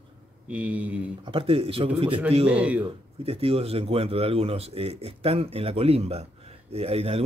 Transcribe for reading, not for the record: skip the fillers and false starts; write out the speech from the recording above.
Y aparte, yo que fui testigo de esos encuentros de algunos, están en la colimba. En